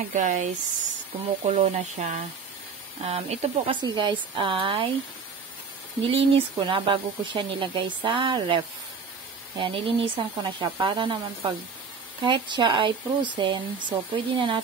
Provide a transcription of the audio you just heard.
Guys, kumukulo na siya. Ito po kasi guys ay nilinis ko na bago ko siya nilagay sa ref. Ayan, nilinisan ko na siya para naman pag kahit siya ay frozen, so pwede na natin.